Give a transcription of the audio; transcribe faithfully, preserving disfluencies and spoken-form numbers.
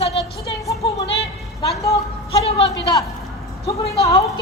년 투쟁 선포문을 낭독하려고 합니다. 조그린 거 아홉 개.